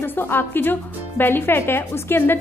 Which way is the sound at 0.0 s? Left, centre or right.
Left.